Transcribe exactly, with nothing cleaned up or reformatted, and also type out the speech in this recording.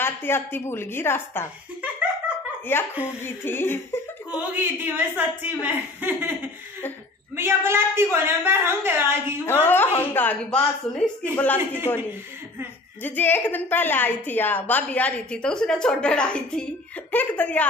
आती आती भूल गई रास्ता, या खो गई थी। खो गई थी मैं सच्ची में। मैं या बुलाती कौन है, मैं हंग आ गई हूँ। ओ हंग आ गई, बात सुनी इसकी, बुलाती कौन। जी जी एक दिन पहले आई थी, या भाभी आ रही थी तो उसने छोड़न आई थी। एक दिन या।